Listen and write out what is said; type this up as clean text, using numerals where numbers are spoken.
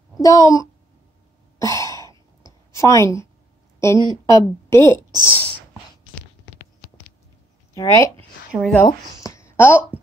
No. Fine. In a bit. Alright, here we go. Oh.